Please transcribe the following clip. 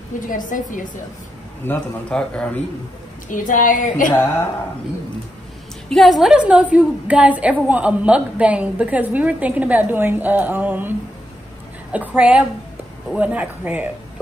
What you got to say for yourself? Nothing. I'm tired. I'm eating. You tired? Nah, I'm eating. You guys, let us know if you guys ever want a mukbang, because we were thinking about doing a crab, well, not crab.